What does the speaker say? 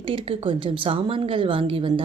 வீட்டிற்கு கொஞ்சம் சாமான்கள் வாங்கி வந்தான்.